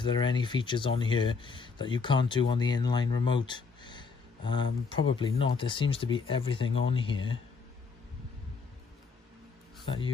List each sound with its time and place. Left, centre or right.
0.0 s speech: centre
9.8 s speech: left